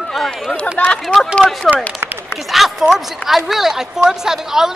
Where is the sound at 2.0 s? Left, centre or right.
Right.